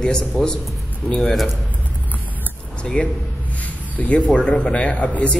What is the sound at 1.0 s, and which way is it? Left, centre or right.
Speech, left.